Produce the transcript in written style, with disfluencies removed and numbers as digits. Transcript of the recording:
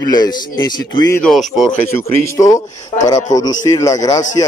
Instituidos por Jesucristo para producir la gracia.